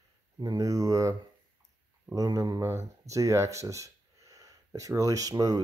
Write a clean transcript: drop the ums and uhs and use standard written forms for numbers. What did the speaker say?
The new aluminum Z-axis. It's really smooth.